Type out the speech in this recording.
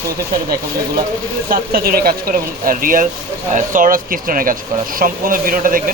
শাড়ি দেখাবো যেগুলো সাতটা জোরে কাজ করে এবং রিয়েল সরাস কিস্টনের কাজ করা। সম্পূর্ণ ভিডিওটা দেখবেন।